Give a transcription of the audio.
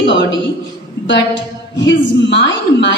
Body, but his mind.